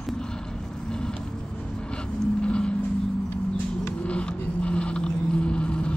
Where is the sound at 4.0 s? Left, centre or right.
Left.